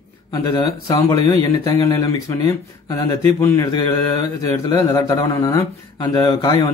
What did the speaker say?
அந்த சாம்பலையும் எண்ணெய் தேங்காய் எண்ணெயில மிக்ஸ் பண்ணி அந்த தீப்புண் இடத்துல அந்த தடவினாங்கன்னா அந்த காயம்.